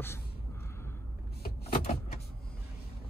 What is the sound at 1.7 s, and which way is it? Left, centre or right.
Vehicle, left.